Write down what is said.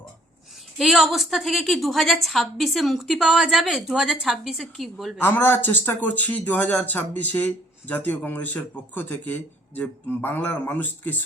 এই অবস্থা থেকে কি 2026-এ মুক্তি পাওয়া যাবে? 2026-এ কি বলবেন? আমরা চেষ্টা করছি 2026-এ জাতীয় কংগ্রেসের পক্ষ থেকে যে বাংলার মানুষকে।